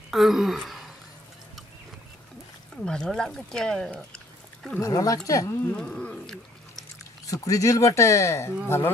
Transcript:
ভালো লাগছে। ভালো লাগছে? শুকরি জিল বটে, ভালো।